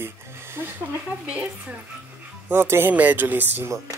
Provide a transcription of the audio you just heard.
Machucou minha cabeça. Não, tem remédio ali em cima.